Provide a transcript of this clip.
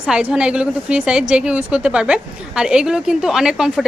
Size হয় না, এগুলো কিন্তু ফ্রি সাইজ, যে কেউ ইউজ করতে পারবে। আর এগুলো কিন্তু অনেক কমফোর্টেবল।